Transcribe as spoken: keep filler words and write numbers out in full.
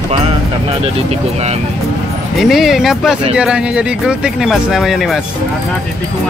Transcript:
Karena ada di tikungan. Ini ngapa sejarahnya jadi Gultik nih Mas namanya nih Mas? Karena di tikungan.